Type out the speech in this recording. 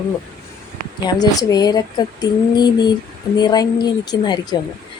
ഉള്ളൂ. ഞാൻ വിചാരിച്ചു വേരൊക്കെ തിങ്ങി നിറങ്ങി നിൽക്കുന്നതായിരിക്കുമെന്ന്.